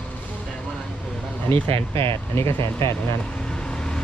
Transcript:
อันนี้180,000อันนี้ก็180,000เหมือนกัน